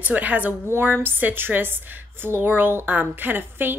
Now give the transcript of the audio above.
So it has a warm citrus, floral, kind of faint